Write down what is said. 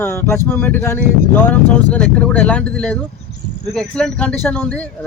Clutch moment కానీ, lower sounds కానీ ఎక్కడ కూడా ఎలాంటిది లేదు. మీకు ఎక్సలెంట్ కండిషన్ ఉంది.